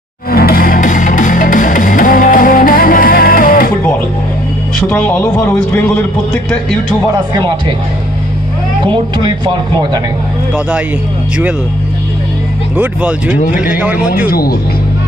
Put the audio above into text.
Football. সুতরাং all over West বেঙ্গলের প্রত্যেকটা ইউটিউবার আজকে মাঠে কুমোরটুলি পার্ক ময়দানে। গদাই, জুয়েল, গুড বল জুয়েল, জুয়েল থেকে আবার মঞ্জুর। মঞ্জুর।